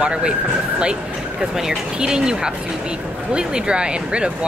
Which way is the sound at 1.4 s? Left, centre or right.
Centre.